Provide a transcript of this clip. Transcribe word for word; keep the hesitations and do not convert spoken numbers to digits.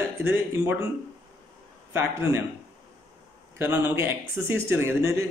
ഇതൊരു important factor തന്നെയാണ്. കാരണം നമുക്ക് എക്സസീവ് സ്റ്റിറിങ്, ഇതിനൊരു.